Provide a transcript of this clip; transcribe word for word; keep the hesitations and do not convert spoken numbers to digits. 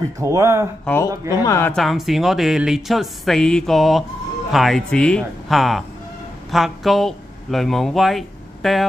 Ricoh 啦。好，咁啊，暫時我哋列出四個牌子嚇，柏高、雷蒙威、Dell。